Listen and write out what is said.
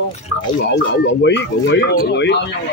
Gỗ gỗ gỗ gỗ quý, gỗ quý, gỗ quý.